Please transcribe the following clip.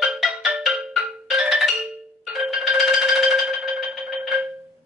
(no speech)